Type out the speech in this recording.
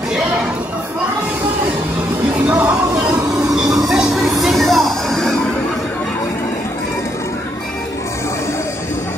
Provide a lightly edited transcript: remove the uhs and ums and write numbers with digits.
Yeah, you can go home now. You've officially seen it all.